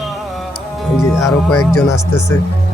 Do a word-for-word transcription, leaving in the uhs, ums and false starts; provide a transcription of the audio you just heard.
এই যে আরো কয়েকজন আসতেছে।